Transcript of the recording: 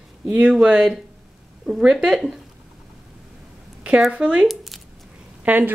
You would rip it carefully and